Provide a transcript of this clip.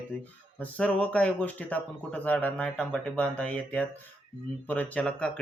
मग सर्व काही गोष्टीत आपण कुठं झाडा नाही, टमाटे बांधा येत्यात, परत त्याला काकडी.